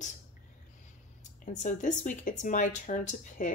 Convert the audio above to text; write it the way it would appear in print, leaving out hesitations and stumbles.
And so this week it's my turn to pick.